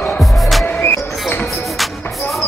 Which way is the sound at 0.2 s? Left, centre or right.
Centre.